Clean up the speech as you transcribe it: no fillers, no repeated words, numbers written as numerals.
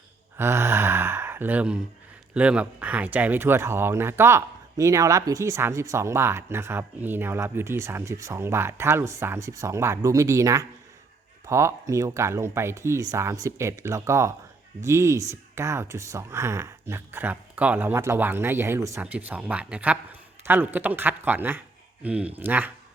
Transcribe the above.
เริ่มแบบหายใจไม่ทั่วท้องนะ ก็มีแนวรับอยู่ที่ 32 บาทนะครับ มีแนวรับอยู่ที่ 32 บาท ถ้าหลุด 32 บาทดูไม่ดีนะ เพราะมีโอกาสลงไปที่ 31 แล้วก็ 29.25 นะครับ ก็ระมัดระวังนะ อย่าให้หลุด 32 บาทนะครับ ถ้าหลุดก็ต้องคัดก่อนนะ นะ